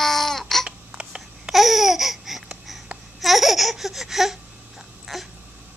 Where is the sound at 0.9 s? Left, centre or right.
Centre.